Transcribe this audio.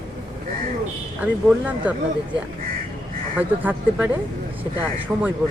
আমি বললাম তো আপনাদের যে হয়তো থাকতে পারে, সেটা সময় বলবে।